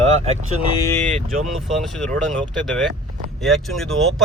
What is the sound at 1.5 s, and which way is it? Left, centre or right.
Speech, centre.